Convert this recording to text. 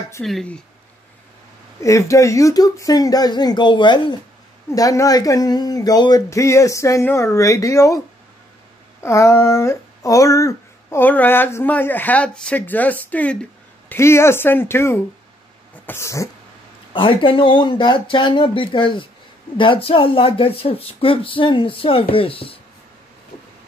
Actually, if the YouTube thing doesn't go well, then I can go with TSN or radio, or as my hat suggested, TSN2. I can own that channel because that's like a subscription service.